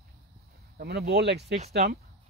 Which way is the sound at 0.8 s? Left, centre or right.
Right.